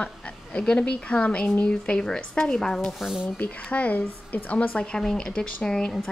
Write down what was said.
Going to become a new favorite study Bible for me because it's almost like having a dictionary and